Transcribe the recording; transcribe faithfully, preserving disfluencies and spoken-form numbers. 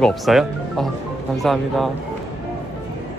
이거 없어요? 아, 감사합니다.